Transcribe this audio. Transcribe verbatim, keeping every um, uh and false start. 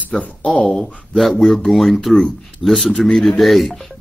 Of all that we're going through. Listen to me today.